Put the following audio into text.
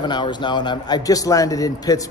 Hours now, and I've just landed in Pittsburgh.